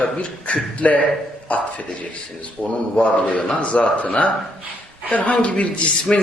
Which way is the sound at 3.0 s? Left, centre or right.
Left.